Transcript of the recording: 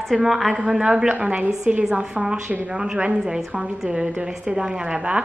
À Grenoble, on a laissé les enfants chez les parents de Joanne, ils avaient trop envie de rester dormir là-bas.